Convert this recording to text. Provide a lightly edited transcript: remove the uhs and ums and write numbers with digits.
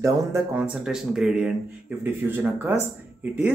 Down the concentration gradient, if diffusion occurs, it is